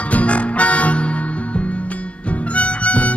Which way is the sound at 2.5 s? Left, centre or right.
Left.